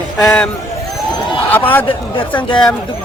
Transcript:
আপনারা দেখছেন যে।